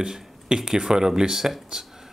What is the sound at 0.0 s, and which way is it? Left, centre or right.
Speech, centre.